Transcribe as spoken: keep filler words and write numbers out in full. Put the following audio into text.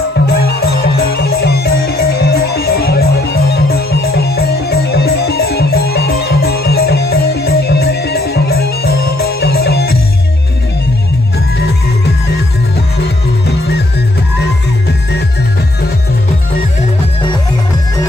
(no speech)